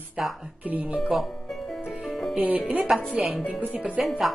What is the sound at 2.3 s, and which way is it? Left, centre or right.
Speech, right.